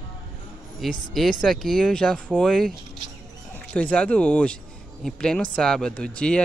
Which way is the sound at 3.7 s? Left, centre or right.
Centre.